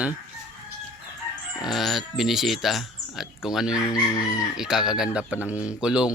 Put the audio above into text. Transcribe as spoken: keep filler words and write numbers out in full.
At binisita at kung ano yung ikakaganda pa ng kulong.